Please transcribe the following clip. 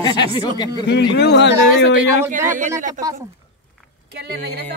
Bruja, le digo yo. ¿Qué pasa? Que le regresa.